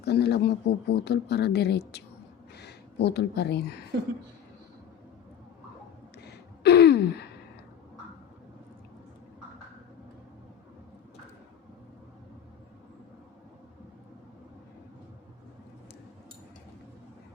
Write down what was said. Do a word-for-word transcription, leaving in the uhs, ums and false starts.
Ka na lang mapuputol para diretso. Putol pa rin.